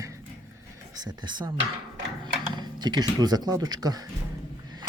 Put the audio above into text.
Все те саме. Тільки що тут закладочка.